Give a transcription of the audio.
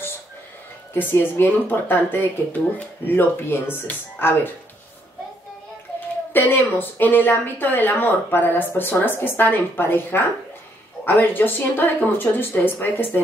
Que sí es bien importante de que tú lo pienses. A ver, tenemos en el ámbito del amor para las personas que están en pareja. A ver, yo siento de que muchos de ustedes puede que estén